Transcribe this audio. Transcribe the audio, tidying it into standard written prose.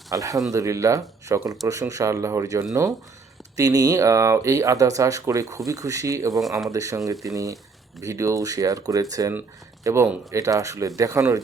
আলহামদুলিল্লাহ, সকল প্রশংসা আল্লাহর জন্য। তিনি এই আদা চাষ করে খুবই খুশি এবং আমাদের সঙ্গে তিনি ভিডিও শেয়ার করেছেন এবং এটা আসলে দেখানোর।